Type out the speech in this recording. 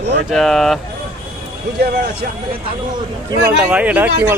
এটা কি মালটা ভাই? এটা কি মালটা?